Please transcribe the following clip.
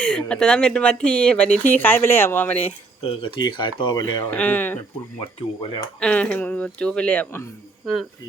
เอาแต่นั้นเป็นว่าที่บัดนี้ที่ขายไปแล้วบ่บัดนี้ เออก็ที่ขายต่อไปแล้วให้ผู้หมวดจูไปแล้ว เออให้หมดจูไปแล้วบ่ อืม อืม